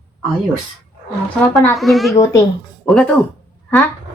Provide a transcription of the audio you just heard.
Ayos. Oh, sama pa natin yung bigote. Huwag na to. Ha?